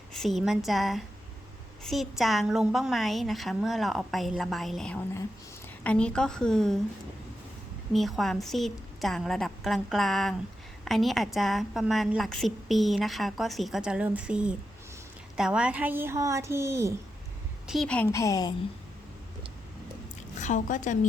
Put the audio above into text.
สีมันจะ ซีดจางลงบ้างไหมนะคะ เมื่อเราเอาไประบายแล้วนะ อันนี้ก็คือ มีความซีดจางระดับกลางๆ อันนี้อาจจะประมาณหลัก10ปีนะคะ ก็สีก็จะเริ่มซีด แต่ว่าถ้ายี่ห้อที่แพงๆ เขาก็จะมี